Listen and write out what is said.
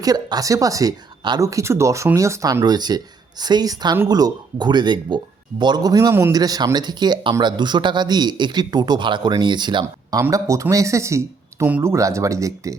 এর আশেপাশে আরও কিছু দর্শনীয় স্থান রয়েছে, সেই স্থানগুলো ঘুরে দেখব। বর্গভীমা মন্দিরের সামনে থেকে আমরা 200 টাকা দিয়ে একটি টোটো ভাড়া করে নিয়েছিলাম। আমরা প্রথমে এসেছি তমলুক রাজবাড়ি দেখতে।